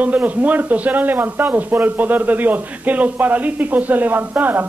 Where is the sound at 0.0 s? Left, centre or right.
Right.